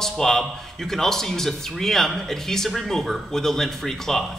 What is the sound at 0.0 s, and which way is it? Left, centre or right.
Speech, centre.